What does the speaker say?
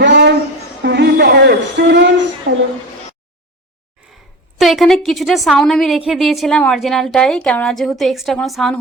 Down to lead the oath. Students, তো এখানে কিছুটা সাউন্ড আমি রেখে দিয়েছিলাম অরিজিনালটাই, কেননা যেহেতু এক্সট্রা কোনো সাউন্ড।